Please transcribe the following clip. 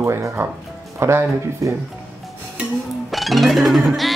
ด้วยนะครับพอได้ไหมพี่ฟิล์ม